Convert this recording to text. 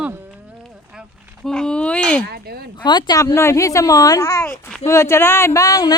อุ้ย ขอจับหน่อยพี่สมร เผื่อจะได้บ้างนะ